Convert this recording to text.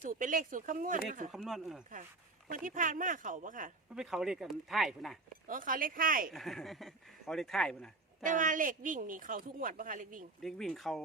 สูตรเป็นเลขสูตรคำนวณ เลขสูตรคำนวณเออ ค่ะวันที่ผ่านมาเขาปะค่ะ มันไปเขาเลขกันท้ายพุ่นน่ะ อ๋อเขาเลขท้าย เขาเลขท้ายพุ่นน่ะ แต่ว่าเลขวิ่งนี่เขาทุกงวดปะคะเลขวิ่ง เลขวิ่งเขา